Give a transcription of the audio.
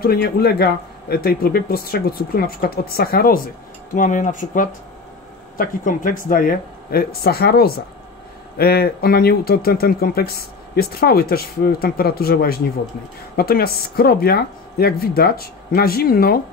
Który nie ulega tej próbie prostszego cukru, na przykład od sacharozy. Tu mamy na przykład taki kompleks daje sacharoza. Ona nie, to, ten kompleks jest trwały też w temperaturze łaźni wodnej. Natomiast skrobia, jak widać, na zimno.